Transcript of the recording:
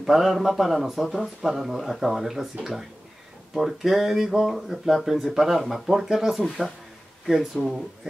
Arma para nosotros para acabar el reciclaje. ¿Por qué digo la principal arma? Porque resulta que en su